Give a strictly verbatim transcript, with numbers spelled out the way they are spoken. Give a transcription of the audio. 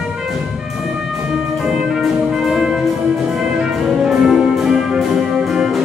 (no speech)